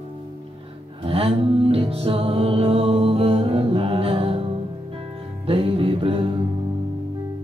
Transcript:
And it's all over now, baby blue.